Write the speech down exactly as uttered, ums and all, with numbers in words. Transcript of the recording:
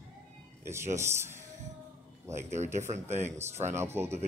It's just like there are different things trying to upload the video.